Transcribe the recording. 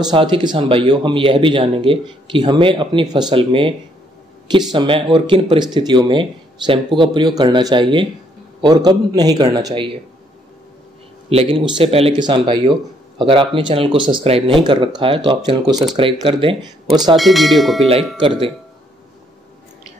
साथ ही किसान भाइयों, हम यह भी जानेंगे कि हमें अपनी फसल में किस समय और किन परिस्थितियों में शैम्पू का प्रयोग करना चाहिए और कब नहीं करना चाहिए। लेकिन उससे पहले किसान भाइयों, अगर आपने चैनल को सब्सक्राइब नहीं कर रखा है तो आप चैनल को सब्सक्राइब कर दें और साथ ही वीडियो को भी लाइक कर दें।